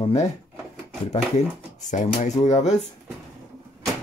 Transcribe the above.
On there, put it back in, same way as all the others.